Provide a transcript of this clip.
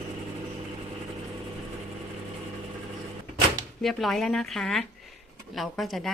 เรียบร้อยแล้วนะคะ เราก็จะได้